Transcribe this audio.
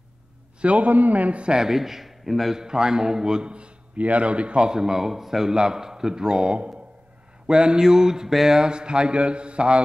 Sylvan and savage in those primal woods Piero di Cosimo so loved to draw, where nudes, bears, tigers, sows,